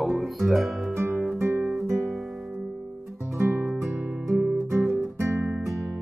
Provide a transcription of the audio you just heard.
Slept.